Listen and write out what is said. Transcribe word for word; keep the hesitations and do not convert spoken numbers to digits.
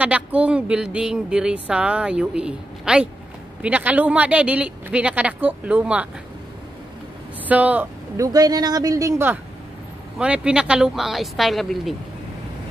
Pinakadakong building diri sa U A E. Ay, pinakaluma de, dili pinakadako, luma. So, dugay na na nga building ba? Mo na pinakaluma nga style nga building.